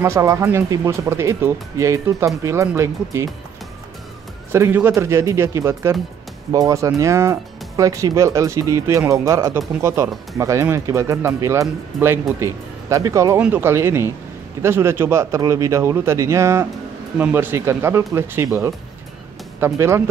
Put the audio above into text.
Permasalahan yang timbul seperti itu, yaitu tampilan blank putih, sering juga terjadi diakibatkan bahwasannya fleksibel LCD itu yang longgar ataupun kotor, makanya mengakibatkan tampilan blank putih. Tapi kalau untuk kali ini, kita sudah coba terlebih dahulu tadinya membersihkan kabel fleksibel, tampilan.